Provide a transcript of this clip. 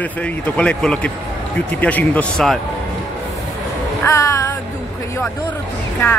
Preferito? Qual è quello che più ti piace indossare? Ah, dunque, io adoro truccare.